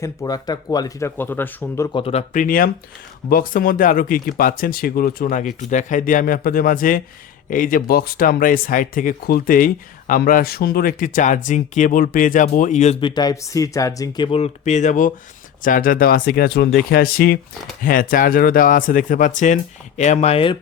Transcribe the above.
প্রোডাক্টটা কোয়ালিটিটা কতটা সুন্দর, কতটা প্রিমিয়াম। বক্সের মধ্যে আরও কী কী পাচ্ছেন সেগুলো চলুন আগে একটু দেখাই দিই আমি আপনাদের মাঝে। এই যে বক্সটা আমরা এই সাইড থেকে খুলতেই আমরা সুন্দর একটি চার্জিং কেবল পেয়ে যাব, USB type C charging cable পেয়ে যাব। চার্জার দেওয়া আছে কিনা চলুন দেখে আসি। হ্যাঁ, চার্জারও দেওয়া আছে, দেখতে পাচ্ছেন এমআই এর।